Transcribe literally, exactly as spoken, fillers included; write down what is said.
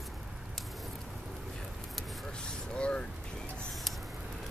We have the first sword piece.